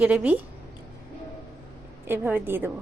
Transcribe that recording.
Gravy এভাবে দিয়ে দেবো।